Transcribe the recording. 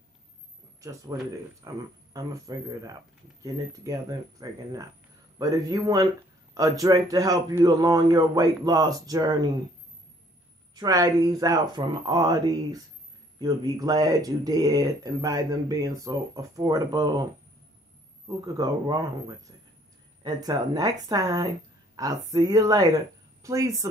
Just what it is. I'm going to figure it out. Getting it together and figuring it out. But if you want a drink to help you along your weight loss journey, try these out from Aldi's. You'll be glad you did. And by them being so affordable, who could go wrong with it? Until next time, I'll see you later. Please